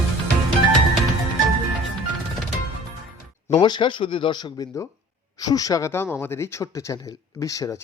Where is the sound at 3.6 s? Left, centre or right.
Left.